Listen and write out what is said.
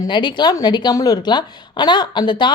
நடிக்கலாம், நடிக்காமலும் இருக்கலாம். ஆனால் அந்த